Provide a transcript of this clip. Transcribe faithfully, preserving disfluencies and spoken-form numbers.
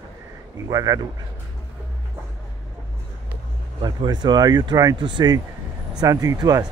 Inquadratura. But Professor, are you trying to say something to us?